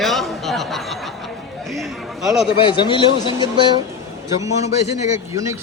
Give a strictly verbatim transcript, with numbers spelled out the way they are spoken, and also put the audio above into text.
હાલો તો ભાઈ, જમી લેવું. સંકેતભાઈ, જમવાનું ભાઈ છે ને કંઈક યુનિક.